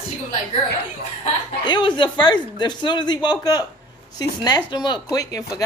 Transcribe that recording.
She gonna be like, girl, you. It was the first, as soon as he woke up, she snatched him up quick and forgot.